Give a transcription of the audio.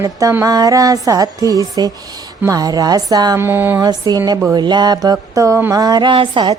તમારા સાથી છે. મારા સામું હસીને બોલા ભક્તો મારા સાથી.